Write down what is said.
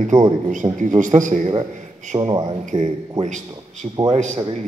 Che ho sentito stasera sono anche questo. Si può essere